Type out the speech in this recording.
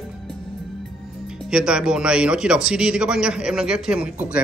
Hiện tại bộ này nó chỉ đọc CD thì các bác nhá. Em đang ghép thêm một cái cục giải.